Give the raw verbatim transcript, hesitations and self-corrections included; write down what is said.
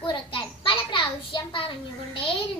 കുറുക്കൻ പല പ്രാവശ്യം പറഞ്ഞുകൊണ്ടേയിരുന്നു.